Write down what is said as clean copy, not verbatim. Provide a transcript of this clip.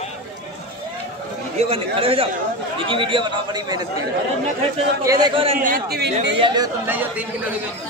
Video बने, खड़े हो जाओ, देखिए वीडियो बनाओ, बड़ी मेहनत की। ये देखो रंजीत की भिंडी। ले तुम ले 3 किलो।